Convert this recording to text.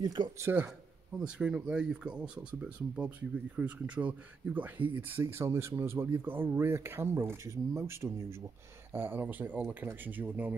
You've got on the screen up there, you've got all sorts of bits and bobs. You've got your cruise control, you've got heated seats on this one as well. You've got a rear camera, which is most unusual, and obviously all the connections you would normally